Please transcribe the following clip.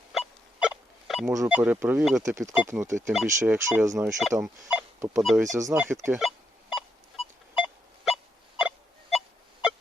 Можу перепровірити, підкопнути. Тим більше, якщо я знаю, що там попадаються знахідки.